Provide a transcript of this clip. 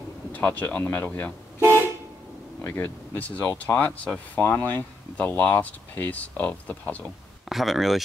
And touch it on the metal here. We're good. This is all tight, so finally, the last piece of the puzzle. I haven't really